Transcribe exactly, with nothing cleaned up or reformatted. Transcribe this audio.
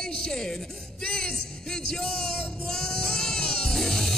This is your world!